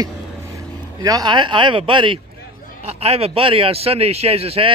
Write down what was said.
You know, I have a buddy. I have a buddy on Sunday, he shaves his head.